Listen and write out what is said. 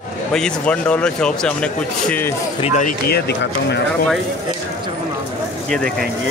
भाई इस $1 शॉप से हमने कुछ ख़रीदारी की है, दिखाता हूँ मैं आपको। भाई ये देखें, ये।